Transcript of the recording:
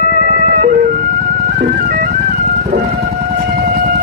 (no speech)